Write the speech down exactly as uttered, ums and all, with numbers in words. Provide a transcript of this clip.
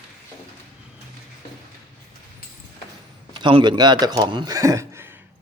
ห้องหยวนก็จะของ